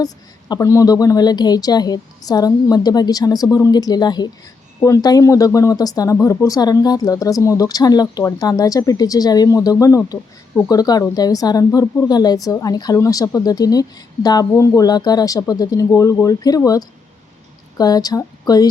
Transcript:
आपण मोदक बनवायला घ्यायचे आहेत. सारण मध्यभागी छान असं भरून घेतलेलं आहे. कोणताही मोदक बनवत असताना भरपूर सारण घातलं तरच मोदक छान लागतो आणि तांदळाच्या पिठाचे ज्यावेळी मोदक बनवतो उकड काढून त्यावेळी सारण भरपूर घालायचं आणि खालून अशा पद्धतीने दाबून गोलाकार अशा पद्धतीने गोल गोल फिरवत कळी.